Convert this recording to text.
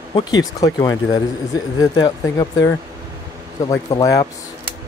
What keeps clicking when I do that? Is it that thing up there? Is it like the laps?